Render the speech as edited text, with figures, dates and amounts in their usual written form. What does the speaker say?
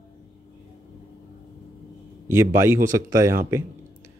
ये बाई हो सकता है यहाँ पे।